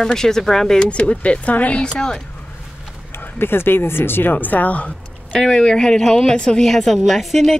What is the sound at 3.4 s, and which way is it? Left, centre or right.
Speech, left.